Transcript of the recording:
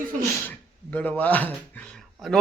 ನೋಡವ್ವ.